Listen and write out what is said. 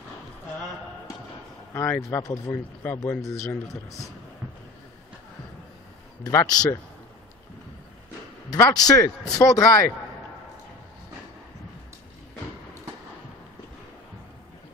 Aj, dwa błędy z rzędu teraz. 2-3. 2-3, 2-3.